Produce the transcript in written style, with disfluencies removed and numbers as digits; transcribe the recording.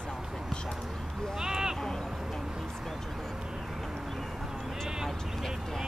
Myself and Shawnee, and he scheduled it, and I took Nick down.